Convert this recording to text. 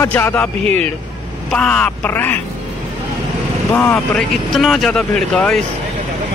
ज्यादा भीड़, बाप रे बाप रे, इतना ज्यादा भीड़ गाइस।